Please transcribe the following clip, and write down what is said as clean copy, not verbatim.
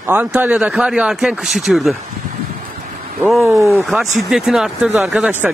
Antalya'da kar yağarken kış uçurdu. Oo, kar şiddetini arttırdı arkadaşlar.